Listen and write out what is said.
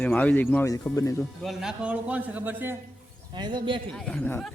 એમ આવી જાય કે ન આવી જાય ખબર નહીં તો. ડોલ નાખવા વાળું કોણ છે ખબર છે? અહીં તો બેઠી. હા.